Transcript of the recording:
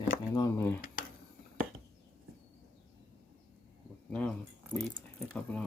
แซ่บแน่นอนมื้อนี้ บักนาวบีบนะครับพี่น้อง